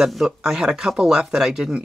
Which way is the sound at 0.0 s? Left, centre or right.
Centre.